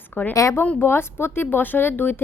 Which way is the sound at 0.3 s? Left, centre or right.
Left.